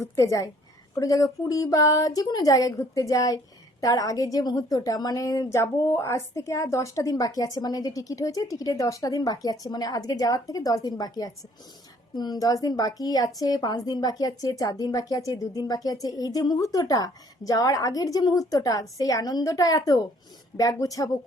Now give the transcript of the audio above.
ঘুরতে যাই কোনো জায়গায়, পুরী বা যে কোনো জায়গায় ঘুরতে যাই, তার আগে যে মুহূর্তটা, মানে যাব আজ থেকে আর 10টা দিন বাকি আছে, মানে যে টিকিট হয়েছে টিকিটের 10টা দিন বাকি আছে, মানে আজকে যাওয়ার থেকে 10 দিন বাকি আছে, 10 দিন বাকি আছে, 5 দিন বাকি আছে, 4 দিন বাকি আছে, 2 দিন বাকি আছে। এই যে মুহূর্তটা, যাওয়ার আগের যে মুহূর্তটা, সেই আনন্দটা এত, ব্যাগ গুছাবো।